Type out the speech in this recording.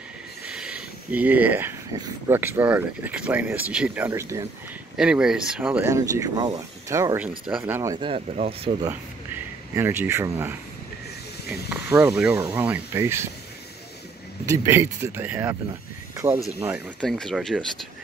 Yeah, if Rex Varda could explain this, you'd understand. Anyways, all the energy from all the towers and stuff, not only that, but also the energy from the incredibly overwhelming bass debates that they have in the clubs at night with things that are just